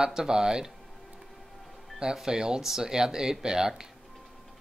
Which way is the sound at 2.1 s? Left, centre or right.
Centre.